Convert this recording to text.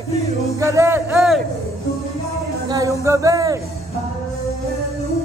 Galit, hey! Ngayong gabi.